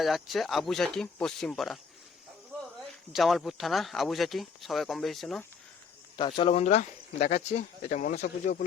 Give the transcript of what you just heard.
যাচ্ছে আবুঝাটি পশ্চিমপাড়া, জামালপুর থানা, আবুঝাটি, সবাই কম বেশি চেনো। তা চলো বন্ধুরা দেখাচ্ছি, এটা মনসা পুজো।